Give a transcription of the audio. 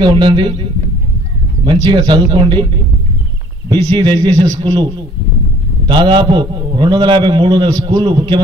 ఉండండి, మంచిగా చదువుకోండి. బీసీ రెసిడెన్షియల్ స్కూళ్ళు దాదాపు 250-300 స్కూళ్ళు ముఖ్యమంత్రి.